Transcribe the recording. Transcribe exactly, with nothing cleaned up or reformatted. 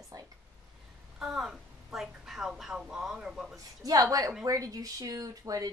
Like, Um, like how how long or what was just Yeah, where where did you shoot? What did